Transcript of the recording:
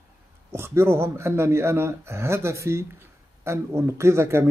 أخبرهم أنني أنا هدفي أن أنقذك.